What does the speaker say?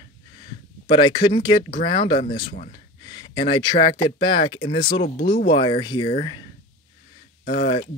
But I couldn't get ground on this one. And I tracked it back, and this little blue wire here